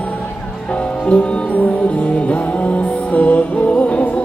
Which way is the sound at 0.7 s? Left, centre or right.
Left.